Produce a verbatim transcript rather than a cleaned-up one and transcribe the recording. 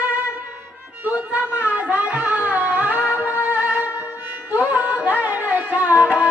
तूच माझा राम, तू घनश्याम.